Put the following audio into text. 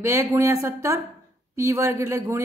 2 ગુણ્યા 17, પી વર્ગ એટલે ગુણ્યા.